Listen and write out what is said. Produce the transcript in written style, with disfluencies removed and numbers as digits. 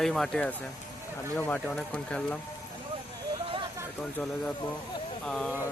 এই মাঠে আছে, আমিও মাঠে অনেকক্ষণ খেললাম, এখন চলে যাব। আর।